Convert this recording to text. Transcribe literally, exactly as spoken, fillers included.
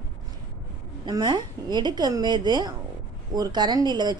நம்ம எடுக்கும்போது ஒரு கரண்டியில் வச்சு.